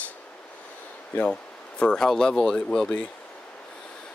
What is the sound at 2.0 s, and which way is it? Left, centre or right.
Speech, centre.